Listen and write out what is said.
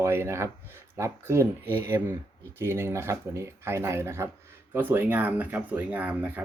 นะครับ รับคลื่น AM อีกทีหนึ่งนะครับ ตัวนี้ภายในนะครับ ก็สวยงามนะครับ สวยงามนะครับ